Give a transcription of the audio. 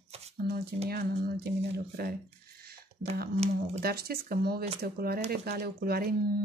În ultimii ani, în ultimile lucrări. Da, mov. Dar știți că mov este o culoare regală, o culoare.